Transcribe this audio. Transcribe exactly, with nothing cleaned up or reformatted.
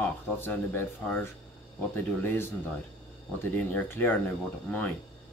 acht. Dat zijn de beide vers wat hij door lezen deed. Wat hij denen erklären, wat het meint.